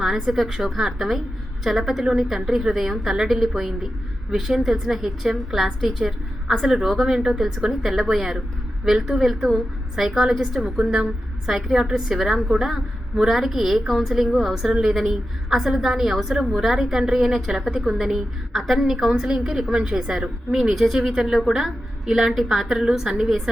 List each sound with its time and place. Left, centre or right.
0.0 s a woman's voice: centre